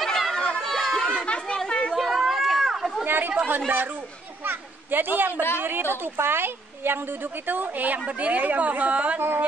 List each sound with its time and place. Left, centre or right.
0.0 s chatter: centre
2.0 s chatter: centre
3.1 s a woman's voice: right
7.4 s a woman's voice: right